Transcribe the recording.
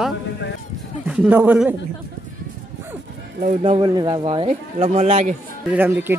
नबोल्ने, ल नबोल्ने भए भयो है। ल म लागेँ। राम्रो केटी।